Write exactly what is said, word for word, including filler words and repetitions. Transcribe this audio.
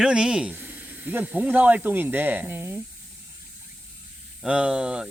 그러니 이건 봉사활동인데 네. 어.